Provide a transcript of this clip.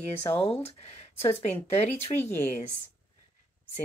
Years old. So it's been 33 years.